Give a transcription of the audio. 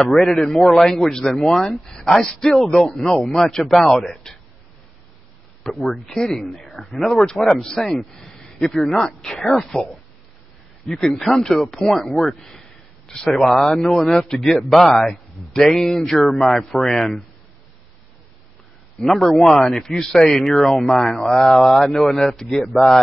I've read it in more language than one. I still don't know much about it. But we're getting there. In other words, what I'm saying, if you're not careful, you can come to a point where to say, well, I know enough to get by. Danger, my friend. Number one, if you say in your own mind, well, I know enough to get by,